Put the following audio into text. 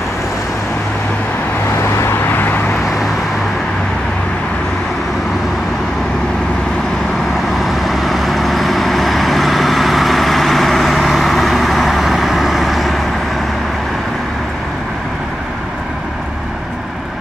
(no speech)